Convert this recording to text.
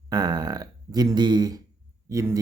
ยินดี